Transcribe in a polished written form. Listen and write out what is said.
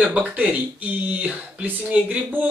Бактерий и плесеней грибов.